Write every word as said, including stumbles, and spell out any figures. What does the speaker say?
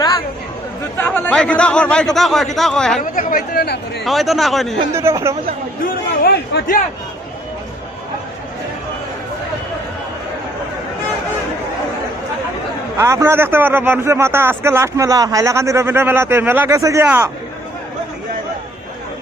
ভাই কিতা কর, ভাই কিতা কয়, কিতা কয়? খাওয়াই তো না কয়নি। আপনারা দেখতে পারবেন মানুষের মাথা। আজকে লাস্ট মেলা হাইলাকান্দি রবীন্দ্র মেলাতে মেলা গেছে গিয়া।